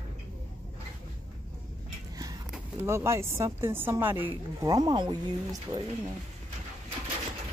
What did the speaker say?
Look like something somebody grandma would use, but you know.